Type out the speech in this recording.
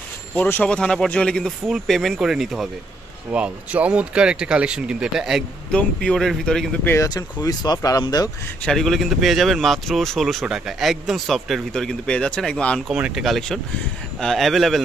পৌরসভা থানা পর্যায়ে হলে কিন্তু ফুল পেমেন্ট করে নিতে হবে। ওয়াও, চমৎকার একটা কালেকশন কিন্তু এটা, একদম পিওরের ভিতরে কিন্তু পেয়ে যাচ্ছেন, খুবই সফট আরামদায়ক শাড়িগুলো কিন্তু পেয়ে যাবেন মাত্র 1600 টাকা। একদম সফটের ভিতরে কিন্তু পেয়ে যাচ্ছেন, একদম আনকমন একটা কালেকশন অ্যাভেলেবেল।